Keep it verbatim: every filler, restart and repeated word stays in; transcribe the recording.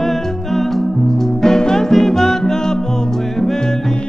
Sasi mata.